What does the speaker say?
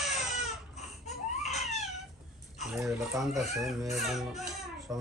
মেয়ে হলো কান্দাছে, মেয়ের জন্য।